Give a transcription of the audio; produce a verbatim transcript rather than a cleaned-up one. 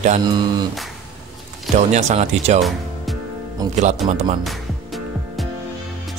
Dan daunnya sangat hijau, mengkilat teman-teman.